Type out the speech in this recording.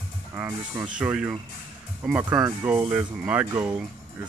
I'm just going to show you what my current goal is. My goal is